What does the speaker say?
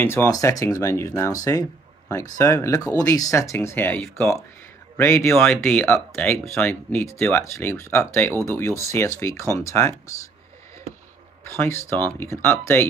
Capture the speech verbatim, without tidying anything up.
Into our settings menus now, see? Like so. And look at all these settings here. You've got radio I D update, which I need to do actually, which update all the, your C S V contacts. Pi-Star, you can update